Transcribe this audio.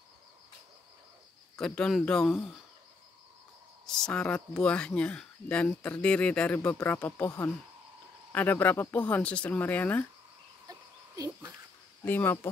Kedondong syarat buahnya dan terdiri dari beberapa pohon. Ada berapa pohon, Suster Mariana? 5. 5 pohon.